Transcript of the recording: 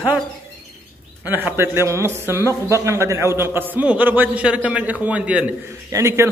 أنا حطيت لهم نص سماق وباقي غادي نعاودو نقسموه، غير بغيت نشاركها مع الاخوان ديالنا. يعني كان.